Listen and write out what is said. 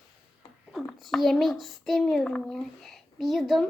Hiç yemek istemiyorum yani. Bir yudum.